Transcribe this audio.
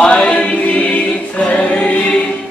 Take.